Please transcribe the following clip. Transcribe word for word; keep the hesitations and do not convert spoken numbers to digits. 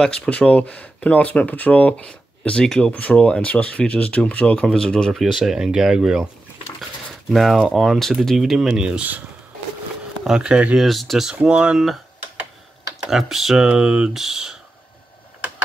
X Patrol, Penultimate Patrol, Ezekiel Patrol, and special features Doom Patrol, Come Visit Dozer P S A, and Gag Reel. Now on to the D V D menus. Okay, here's disc one, episodes.